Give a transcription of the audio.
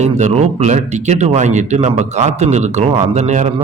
இந்த ரோப்பில் டிக்கெட்டு வாங்கிட்டு நம்ம காத்துன்னு இருக்கிறோம். அந்த நேரம் தான்.